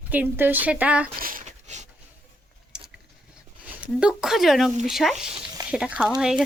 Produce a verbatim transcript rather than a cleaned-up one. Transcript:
কিন্তু সেটা দুঃখজনক বিষয়, সেটা খাওয়া হয়ে গেছে।